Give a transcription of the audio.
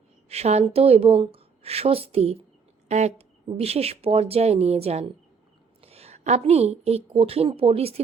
শান্ত এবং স্বস্তির এক বিশেষ পর্যায়ে নিয়ে যান। আপনি এই কঠিন পরিস্থিতি।